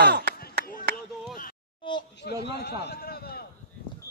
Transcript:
Ci rimane qua.